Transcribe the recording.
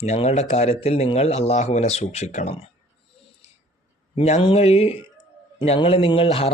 ഞങ്ങളുടെ കാര്യത്തിൽ നിങ്ങൾ അള്ളാഹുവിനെ സൂക്ഷിക്കണം. ഞങ്ങളെ നിങ്ങൾ.